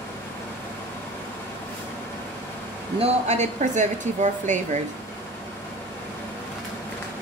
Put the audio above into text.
No added preservative or flavors.